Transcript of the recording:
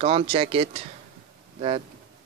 Can't check it that.